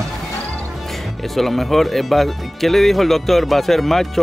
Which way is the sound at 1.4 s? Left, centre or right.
Centre.